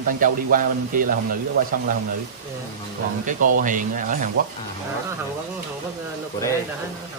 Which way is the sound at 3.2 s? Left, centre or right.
Right.